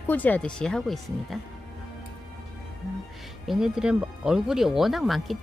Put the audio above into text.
꽂이 하듯이 하고 있습니다. 얘네들은 얼굴이 워낙 많기